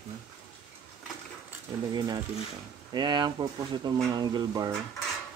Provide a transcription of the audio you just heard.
No? Ilagay natin ito. Kaya ang purpose itong mga angle bar.